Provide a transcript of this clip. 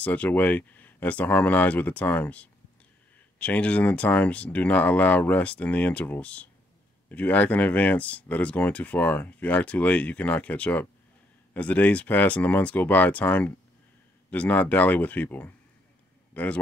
Such a way as to harmonize with the times. Changes in the times do not allow rest in the intervals. If you act in advance, that is going too far. If you act too late, you cannot catch up. As the days pass and the months go by, time does not dally with people. That is